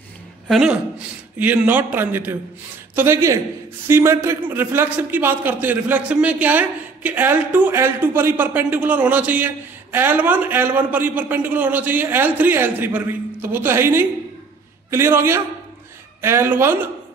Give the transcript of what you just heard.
है ना, ये not transitive. तो देखिए सीमेट्रिक रिफ्लेक्सिव की बात करते हैं। रिफ्लेक्सिव में क्या है कि L2 L2 पर ही परपेंडिकुलर होना चाहिए, L1 L1 पर ही परपेंडिकुलर होना चाहिए, L3 L3 पर भी, तो वो तो है ही नहीं। क्लियर हो गया। L1।